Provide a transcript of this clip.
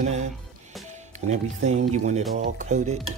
And everything, you want it all coated.